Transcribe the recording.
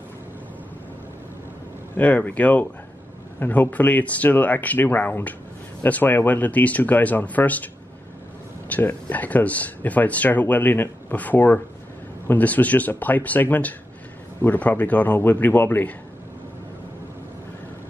There we go. And hopefully it's still actually round. That's why I welded these two guys on first, because if I'd started welding it before, when this was just a pipe segment, it would have probably gone all wibbly wobbly.